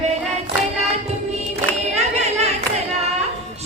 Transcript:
चला तुम्ही मेळाव्याला चला.